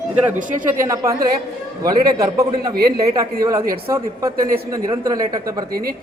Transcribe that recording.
ಇದರ ವಿಶೇಷತೆ ಏನಪ್ಪಾ ಅಂದ್ರೆ, ಒಳಗಡೆ ಗರ್ಭಗುಡಿ ನಾವು ಏನು ಲೈಟ್ ಹಾಕಿದೀವಲ್ಲ, ಅದು 2020ನೇ ಇಸ್ವಿಯಿಂದ ನಿರಂತರ ಲೈಟ್ ಹಾಕ್ತಾ ಬರ್ತೀನಿ.